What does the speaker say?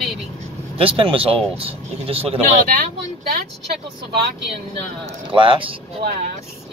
Maybe. This pin was old. You can just look at the way. No, that one, that's Czechoslovakian glass. Glass.